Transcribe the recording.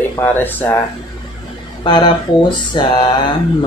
Para po sa